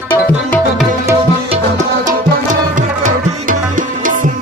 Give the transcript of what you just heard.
(no speech)